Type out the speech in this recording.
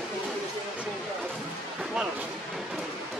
Bueno.